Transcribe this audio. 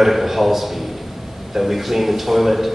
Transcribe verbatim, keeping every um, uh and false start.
Hull speed, that we clean the toilet.